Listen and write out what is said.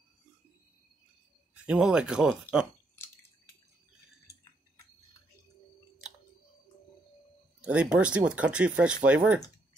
He won't let go of them. Are they bursting with country fresh flavor?